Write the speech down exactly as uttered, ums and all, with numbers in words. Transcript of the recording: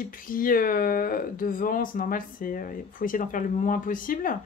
Plis euh, devant, c'est normal, c'est, euh, faut essayer d'en faire le moins possible.